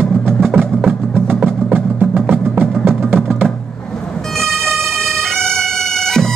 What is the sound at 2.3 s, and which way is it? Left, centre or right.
Music, right.